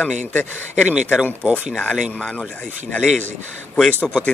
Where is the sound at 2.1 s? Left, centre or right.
Left.